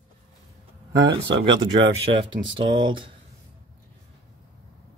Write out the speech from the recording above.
Alright, so I've got the drive shaft installed.